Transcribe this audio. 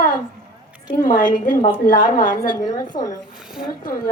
Tin mai ni din bap lar ma nan din ma so na.